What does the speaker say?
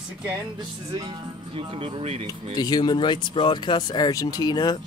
Again, this is a... You can do the reading for me. The Human Rights Broadcast, Argentina.